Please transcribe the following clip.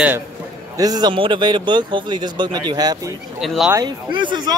Yeah. This is a motivated book. Hopefully this book make you happy in life. This is